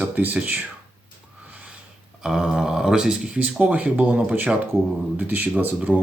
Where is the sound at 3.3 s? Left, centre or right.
Right.